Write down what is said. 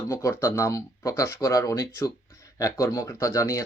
কর্মকর্তার নাম প্রকাশ করার অনিচ্ছুক এক কর্মকর্তা জানিয়ে।